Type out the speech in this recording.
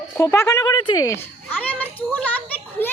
খোপা কেন করেছিস? আরে আমার চুল অর্ধেক খুলে।